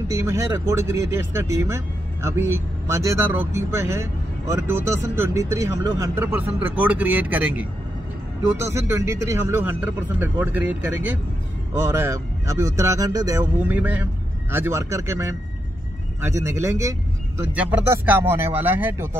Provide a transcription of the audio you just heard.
Team है, record creators का team है, अभी मज़ेदार रॉकिंग पे है और 2023 हम लोग 100% रिकॉर्ड क्रिएट करेंगे। 2023 हम लोग 100% रिकॉर्ड क्रिएट करेंगे। और अभी उत्तराखंड देवभूमि में आज वर्कर के मैं आज निकलेंगे तो ज़बरदस्त काम होने वाला है।